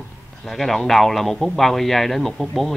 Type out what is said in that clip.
là cái đoạn đầu là 1 phút 30 giây đến 1 phút 40.